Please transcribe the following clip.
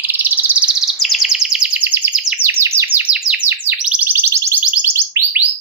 (no speech)